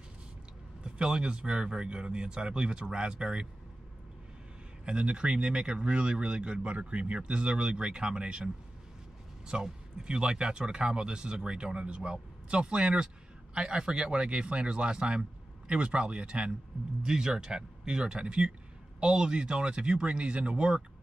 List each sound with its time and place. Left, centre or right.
0.8 s speech: right
4.8 s speech: right
9.5 s speech: right